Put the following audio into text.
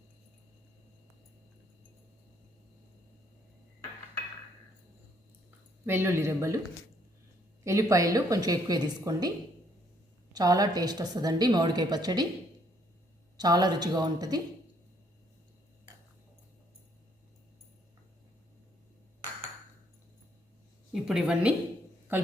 వెల్లుల్లి రెబ్బలు, ఎల్లిపాయలు కొంచెం ఎక్కువే తీసుకోండి, చాలా టేస్ట్ వస్తుందండి మామిడికాయ పచ్చడి, చాలా రుచిగా ఉంటుంది. ఇప్పుడు ఇవన్నీ.